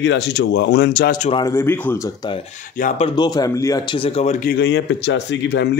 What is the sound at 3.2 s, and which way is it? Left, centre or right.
Speech, centre.